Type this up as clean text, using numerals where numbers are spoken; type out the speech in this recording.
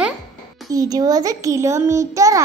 20 kilometre.